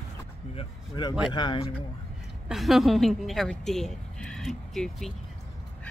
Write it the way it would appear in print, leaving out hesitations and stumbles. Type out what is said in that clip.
We don't get high anymore. We never did. Goofy.